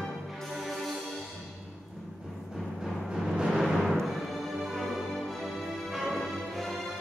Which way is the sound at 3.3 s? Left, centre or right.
Centre.